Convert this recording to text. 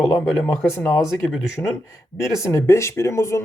Olan böyle makasın ağzı gibi düşünün. Birisini 5 birim uzun.